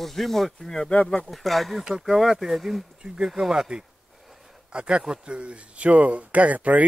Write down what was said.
Вот жимолость у меня, да, два куста. Один сладковатый, один чуть горьковатый. А как вот, все, как их